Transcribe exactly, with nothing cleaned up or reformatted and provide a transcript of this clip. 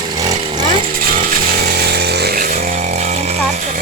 Ha? Yung.